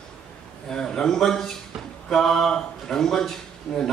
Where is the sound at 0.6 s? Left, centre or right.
Centre.